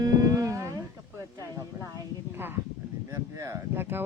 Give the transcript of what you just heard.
ม ก็เปิดใจหลายกันนี่ ค่ะ อันนี้แม่นแท้ แล้วก็